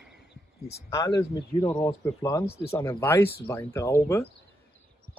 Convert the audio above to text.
Ist alles mit Gineros bepflanzt, ist eine Weißweintraube.